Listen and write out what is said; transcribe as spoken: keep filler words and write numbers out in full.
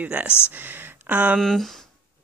This. Um,